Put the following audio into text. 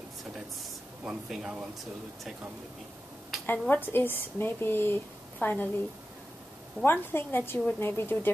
So that's one thing I want to take home with me. And what is maybe, finally, one thing that you would maybe do